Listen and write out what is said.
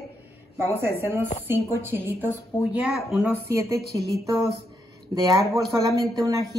Vamos a hacer unos 5 chilitos puya, unos 7 chilitos de árbol, solamente un ají.